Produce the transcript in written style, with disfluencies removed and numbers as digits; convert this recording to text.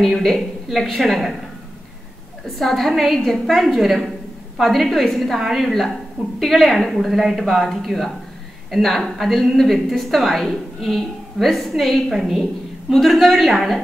പനിയുടെ ലക്ഷണങ്ങൾ. സാധാരണയായി ജപ്പാൻ ജ്വരം 18 വയസ്സിന് താഴെയുള്ള കുട്ടികളെയാണ് കൂടുതലായിട്ട് ബാധിക്കുക. എന്നാൽ അതിൽ നിന്ന് വ്യത്യസ്തമായി ഈ വെസ്റ്റ് നൈൽ പനി മുതിർന്നവരിലാണ്.